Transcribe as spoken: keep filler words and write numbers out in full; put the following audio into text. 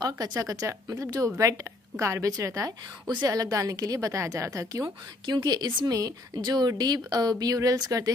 और कच्चा कच्चा मतलब जो वेट गार्बेज रहता है उसे अलग डालने के लिए बताया जा रहा था। क्यों? क्योंकि इसमें जो डीप ब्यूरियल्स करते।